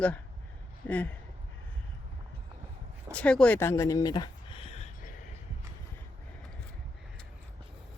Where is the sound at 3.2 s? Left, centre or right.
Centre; by 5.1 s left.